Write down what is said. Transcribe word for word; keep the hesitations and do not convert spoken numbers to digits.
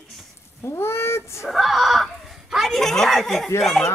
What? How do you start this thing?